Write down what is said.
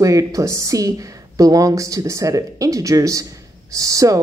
Squared plus c belongs to the set of integers, so